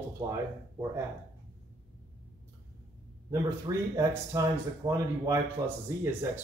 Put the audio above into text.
Multiply or add. Number 3, x times the quantity y plus z is xy.